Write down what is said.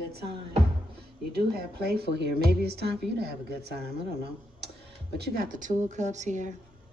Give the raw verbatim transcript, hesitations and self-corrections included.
Good time. You do have playful here. Maybe it's time for you to have a good time. I don't know. But you got the Two of Cups here.